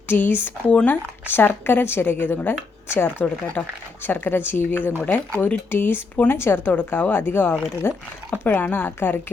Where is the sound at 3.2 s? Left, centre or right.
Left.